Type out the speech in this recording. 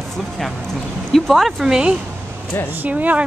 Flip camera. You bought it for me. Yeah. Here we are.